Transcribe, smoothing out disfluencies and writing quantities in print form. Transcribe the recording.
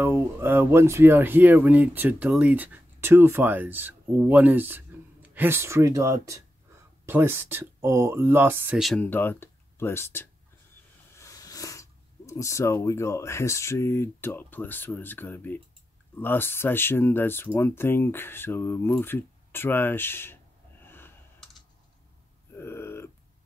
So once we are here, we need to delete two files. One is history.plist or last session.plist. So we got history.plist, where is it going to be? Last session, that's one thing. So we move to trash.